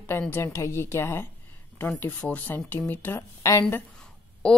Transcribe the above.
Tangent है ये क्या है 24 सेंटीमीटर एंड।